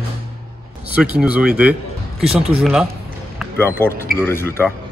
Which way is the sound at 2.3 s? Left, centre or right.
Right.